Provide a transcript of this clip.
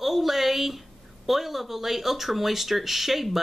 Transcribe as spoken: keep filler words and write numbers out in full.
Olay Oil of Olay Ultra Moisture Shea Butter.